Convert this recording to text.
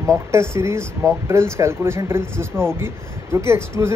Mock test series, mock drills, calculation drills जिसमें होगी, जो कि एक्सक्लूसिव।